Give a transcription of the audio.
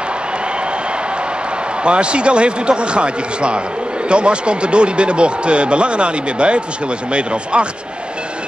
Maar Sigal heeft nu toch een gaatje geslagen. Thomas komt er door die binnenbocht belangen na niet meer bij. Het verschil is een meter of 8.